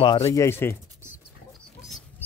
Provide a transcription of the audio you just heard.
मार रही है इसे।